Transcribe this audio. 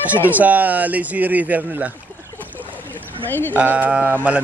Kasi dun sa lazy river nila, Mainit. Malamig.